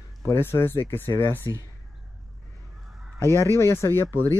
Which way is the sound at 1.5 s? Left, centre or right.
Left.